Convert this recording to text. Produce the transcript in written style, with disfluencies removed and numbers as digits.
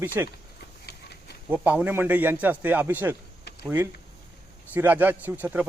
अभिषेक व पाहुणे मंडळी यांच्या हस्ते अभिषेक होईल. श्री राजा शिवछत्रपती.